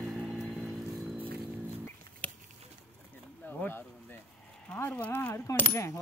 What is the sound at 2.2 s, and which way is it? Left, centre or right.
Patter, centre.